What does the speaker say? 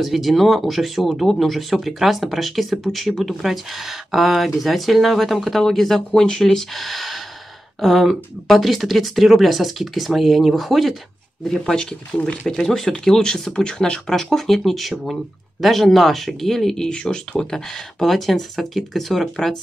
Разведено, уже все удобно, уже все прекрасно. Порошки сыпучие буду брать обязательно, в этом каталоге закончились. По 333 рубля со скидкой с моей они выходят. Две пачки какие-нибудь опять возьму. Все-таки лучше сыпучих наших порошков нет ничего. Даже наши гели и еще что-то. Полотенце со скидкой 40%.